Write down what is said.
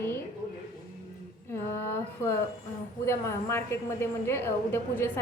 आणि उद्या मार्केटमध्ये म्हणजे उद्या पूजेसाठी.